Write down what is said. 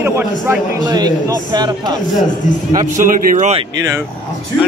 To watch rugby league, not powder puffs. Absolutely right, you know.